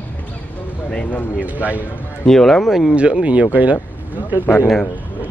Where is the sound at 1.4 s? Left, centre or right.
Right.